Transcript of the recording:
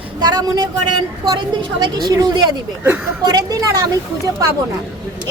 তারা মনে করেন পরের দিন সবাইকে শিডিউল দিয়ে দিবে, তো পরের দিন আর আমি খুঁজে পাবো না।